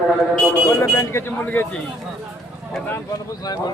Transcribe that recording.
कोल्ले बेंडकेची मुलग्याची.